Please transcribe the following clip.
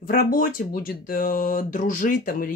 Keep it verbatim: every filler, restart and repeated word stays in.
В работе будет э, дружить там или